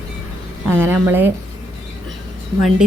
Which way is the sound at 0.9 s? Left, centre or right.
Centre.